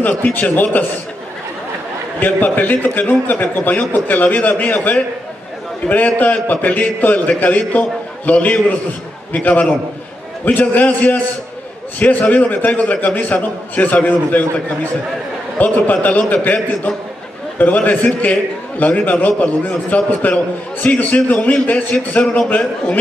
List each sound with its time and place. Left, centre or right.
0.0 s a man's voice: left
2.1 s a man's voice: left
17.6 s a man's voice: left